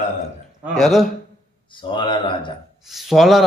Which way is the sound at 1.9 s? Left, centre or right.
Centre.